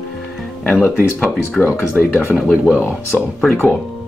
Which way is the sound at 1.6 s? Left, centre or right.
Left.